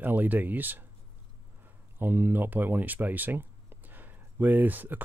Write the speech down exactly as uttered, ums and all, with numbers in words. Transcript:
L E Ds on zero point one inch spacing with a